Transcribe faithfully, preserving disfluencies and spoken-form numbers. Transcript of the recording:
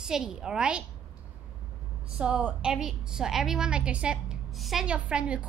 City, alright? So every so everyone, like I said, send your friend request.